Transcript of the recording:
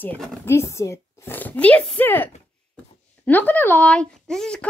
This. Not gonna lie, this is